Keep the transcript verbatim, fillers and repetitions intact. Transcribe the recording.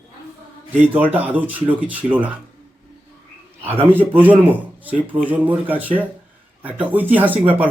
যে এই দলটা আদৌ ছিল কি ছিল না। আগামী যে প্রজন্ম, সেই প্রজন্মের কাছে একটা ঐতিহাসিক ব্যাপার।